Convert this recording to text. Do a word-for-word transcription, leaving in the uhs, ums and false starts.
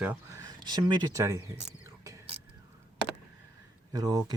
십 밀리미터짜리 이렇게 이렇게.